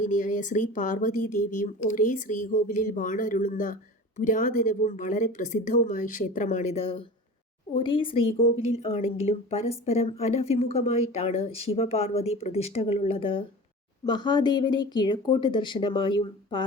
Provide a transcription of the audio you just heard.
ശ്രീ പാർവതീദേവിയും ഒരേ ശ്രീകോവിലിൽ വാണരുളുന്ന പുരാതനവും വളരെ പ്രസിദ്ധവുമായ ക്ഷേത്രമാണിത്. ഒരേ ശ്രീകോവിലിൽ ആണെങ്കിലും പരസ്പരം അനഭിമുഖമായിട്ടാണ് ശിവപാർവതി പ്രതിഷ്ഠകളുള്ളത്. മഹാദേവനെ കിഴക്കോട്ട് ദർശനമായും.